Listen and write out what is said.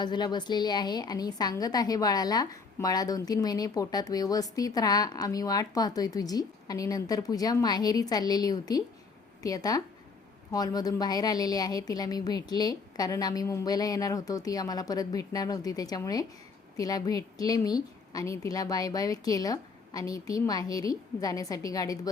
बाजूला बसलेली आहे आणि सांगत आहे बाळाला, बाळा 2-3 महिने पोटात व्यवस्थित राहा, आम्ही वाट पाहतोय तुझी. आणि नंतर पूजा माहेरी चाललेली होती, ती आता हॉलमधून बाहेर आलेली आहे. तिला मी भेटले, कारण आम्ही मुंबईला येणार होतो, ती आम्हाला परत भेटणार नव्हती, त्याच्यामुळे तिला भेटले मी आणि तिला बाय बाय केलं आणि ती माहेरी जाण्यासाठी गाडीत.